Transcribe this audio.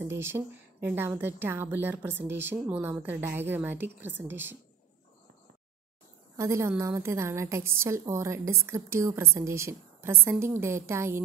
Presentation, രണ്ടാമത്തെ tabular presentation, മൂന്നാമത്തെ diagrammatic presentation. അതിലൊന്നാമത്തേതാണ് textual or descriptive presentation. Presenting data in